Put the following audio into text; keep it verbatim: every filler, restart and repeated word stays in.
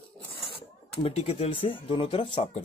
मिट्टी के तेल से दोनों तरफ साफ कर।